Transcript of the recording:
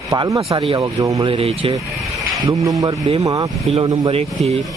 પાલમાં સારી આવક જોવા મળી રહી છે. Doom number 2માં pillow number 1થી.